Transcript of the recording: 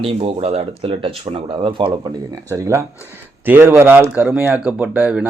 போகக்கூடாது, அடுத்ததில் டச் பண்ணக்கூடாது, அதை ஃபாலோ பண்ணிக்கோங்க. சரிங்களா? தேர்வரால் கருமையாக்கப்பட்ட வினா.